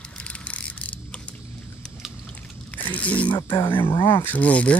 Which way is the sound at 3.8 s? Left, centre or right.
Left.